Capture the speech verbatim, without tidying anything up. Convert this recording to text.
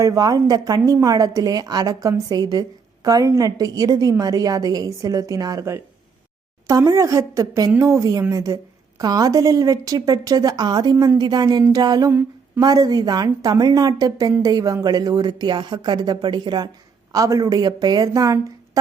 வாழ்ந்த கன்னிமாடத்திலே அடக்கம் செய்து கள் நட்டு இறுதி மரியாதையை செலுத்தினார்கள். தமிழகத்து பெண்ணோவியம் இது. காதலில் வெற்றி பெற்றது ஆதிமந்திதான் என்றாலும் மருதிதான் தமிழ்நாட்டு பெண் தெய்வங்களில் ஒருத்தியாக கருதப்படுகிறாள். அவளுடைய பெயர்தான்.